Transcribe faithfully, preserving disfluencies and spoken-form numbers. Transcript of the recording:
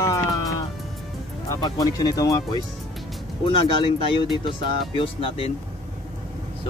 Uh, uh, pag-connection nito mga koys, una galing tayo dito sa fuse natin. So